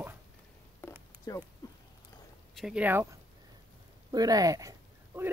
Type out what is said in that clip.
So, check it out. Look at that. Look at